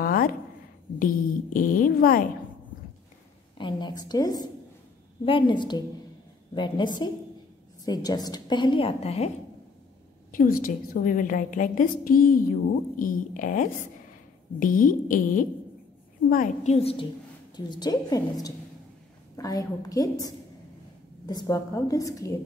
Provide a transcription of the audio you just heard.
And next is Wednesday. Wednesday से just पहले आता है Tuesday. So we will write like this, Tuesday, Tuesday, Tuesday, Wednesday. I hope kids this workout is clear.